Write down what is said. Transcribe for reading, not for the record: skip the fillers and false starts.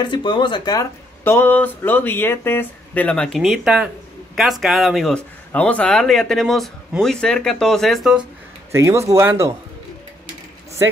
Ver si podemos sacar todos los billetes de la maquinita cascada, amigos. Vamos a darle, ya tenemos muy cerca todos estos. Seguimos jugando.